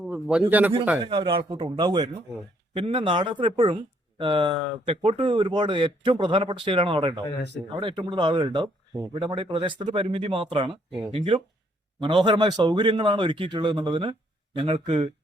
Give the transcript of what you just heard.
വൻ ജനക്കൂട്ടായ ഒരു ആൾക്കൂട്ടം ഉണ്ടാവുമായിരുന്നു. പിന്നെ നാടകത്തിൽ എപ്പോഴും തെക്കോട്ട് ഒരുപാട് ഏറ്റവും പ്രധാനപ്പെട്ട സ്റ്റേജിലാണ് നാടകം ഉണ്ടാവും. അവിടെ ഏറ്റവും കൂടുതൽ ആളുകൾ ഉണ്ടാവും. ഇവിടെ നമ്മുടെ ഈ പ്രദേശത്തിന്റെ പരിമിതി മാത്രമാണ്. എങ്കിലും മനോഹരമായ സൗകര്യങ്ങളാണ് ഒരുക്കിയിട്ടുള്ളത് എന്നുള്ളതിന് ഞങ്ങൾക്ക്.